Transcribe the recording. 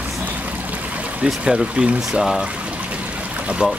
These terrapins are about